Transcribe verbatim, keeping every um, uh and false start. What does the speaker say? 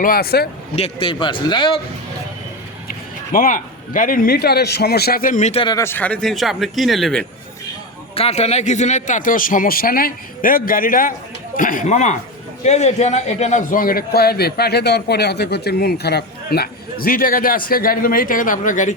আছে, দেখতেই পারছেন। যাই হোক মামা, গাড়ির মিটারের সমস্যা আছে, মিটার এটা সাড়ে তিনশো আপনি কিনে নেবেন, কাটা নাই কিছু নেই, তাতেও সমস্যা নাই। এক গাড়িটা মামা, এই যে এটা না, এটা না জং, এটা কয়া দেয় পাঠিয়ে দেওয়ার পরে হয়তো করছেন মন খারাপ না, যে টাকা দিয়ে আজকে গাড়ি দেবো এই টাকাতে আপনার গাড়ি।